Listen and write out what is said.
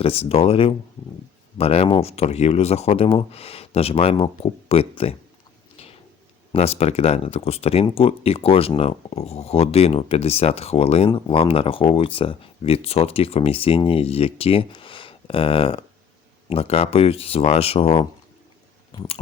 30 доларів. Беремо в торгівлю, заходимо, нажимаємо "Купити". Нас перекидає на таку сторінку, і кожну годину 50 хвилин вам нараховуються відсотки комісійні, які накапають з вашого.